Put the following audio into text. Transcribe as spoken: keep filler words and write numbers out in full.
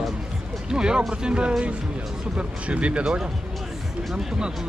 Nu, erau proteine, dar e super. Și vii pe două? Am turnat.